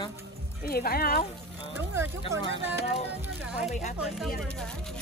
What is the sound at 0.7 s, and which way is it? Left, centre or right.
Speech, left.